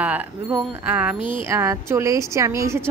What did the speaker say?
এবং আমি চলে এসেছি, আমি এসেছি।